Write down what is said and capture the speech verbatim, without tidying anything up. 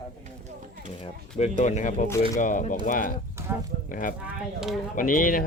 นี่ครับเบื้องต้นนะครับพ่อฟื้นก็บอกว่า นะครับ วันนี้นะครับ